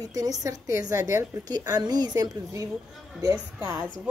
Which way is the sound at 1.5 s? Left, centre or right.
Right.